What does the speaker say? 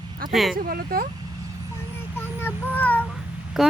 আপনার কাছে বলো তো।